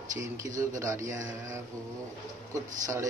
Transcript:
Chain की जो गरारियाँ हैं वो कुछ साढ़े।